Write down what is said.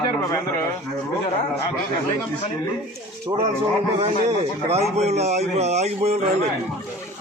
చూడాల్సి ఉంటే రండి, ఇక్కడ ఆగిపోయి రండి.